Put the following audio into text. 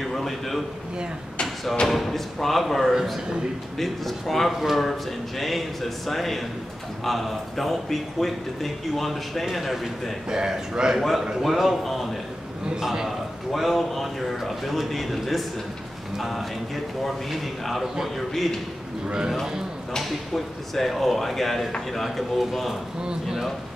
You really do. Yeah. So these Proverbs and James is saying, don't be quick to think you understand everything. That's right. Dwell on it. Dwell on your ability to listen and get more meaning out of what you're reading. Right. You know? Don't be quick to say, oh, I got it, you know, I can move on, you know?